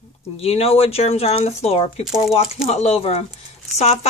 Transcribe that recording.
You know what germs are on the floor. People are walking all over them. So I